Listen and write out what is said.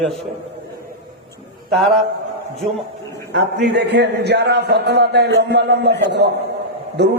আসে। তারা আপনি দেখেন যারা ফতোয়া দেয়, লম্বা লম্বা ফতোয়া, ধরুন।